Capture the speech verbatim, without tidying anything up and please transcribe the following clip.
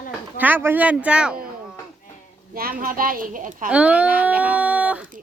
ทางไปเฮือนเจ้า ยามเฮาได้เขา เออ ได้น้ำแล้วเฮาสิ